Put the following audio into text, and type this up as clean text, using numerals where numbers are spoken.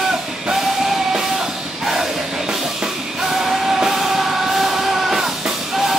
Alienation.